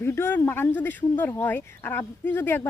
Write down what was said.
ভিডিওর মান যদি সুন্দর হয় আর আপনি যদি একবার